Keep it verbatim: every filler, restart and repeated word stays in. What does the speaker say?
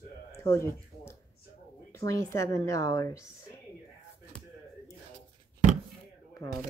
Told you, twenty-seven dollars for all.